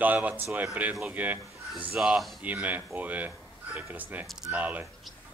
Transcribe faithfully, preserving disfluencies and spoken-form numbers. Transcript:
Davati svoje prijedloge za ime ove prekrasne male.